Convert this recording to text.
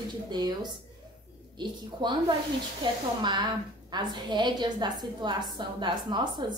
De Deus e que quando a gente quer tomar as rédeas da situação das nossas